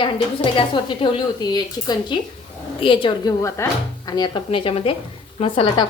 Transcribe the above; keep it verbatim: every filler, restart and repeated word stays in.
हंडी दुसऱ्या गॅसवरती ठेवली होती चिकनची, ती याच्यावर घेऊ आता. आणि आता आपण याच्यामध्ये मसाला टाकू.